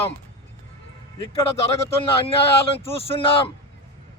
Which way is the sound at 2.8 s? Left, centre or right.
Left.